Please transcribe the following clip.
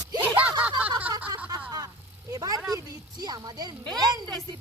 এবার দিয়ে দিচ্ছি আমাদের মেন রেসিপি।